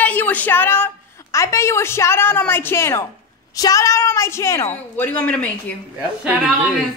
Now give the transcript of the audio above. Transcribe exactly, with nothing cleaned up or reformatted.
Bet you a shout out. I bet you a shout out on my channel. Shout out on my channel. What do you want me to make you? Shout out on his.